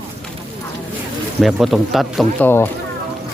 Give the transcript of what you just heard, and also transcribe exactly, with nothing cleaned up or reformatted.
แบบบ่ต้องตัดต้องต่อ